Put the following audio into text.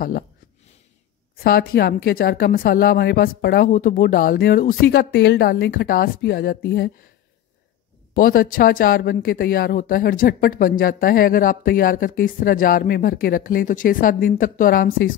साथ ही आम के अचार का मसाला हमारे पास पड़ा हो तो वो डाल दें और उसी का तेल डाल लें, खटास भी आ जाती है। बहुत अच्छा अचार बन के तैयार होता है और झटपट बन जाता है। अगर आप तैयार करके इस तरह जार में भर के रख लें तो 6-7 दिन तक तो आराम से।